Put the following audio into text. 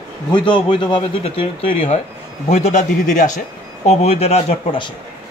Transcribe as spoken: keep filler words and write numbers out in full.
বৈধ অবৈধভাবে দুইটা তৈরি হয়। বৈধটা ধীরে ধীরে আসে, অবৈধটা ঝটপট আসে।